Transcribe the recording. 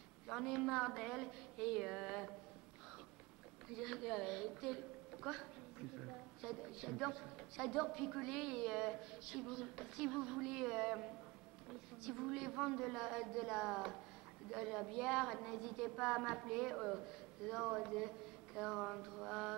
J'en ai marre d'elle et quoi? J'adore picoler et si vous voulez vendre de la bière, n'hésitez pas à m'appeler au 02 43.